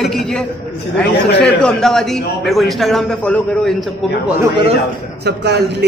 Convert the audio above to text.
कीजिए and subscribe to Amdavadi. मेरे को इंस्टाग्राम पे फॉलो करो, इन सबको भी फॉलो करो, सबका।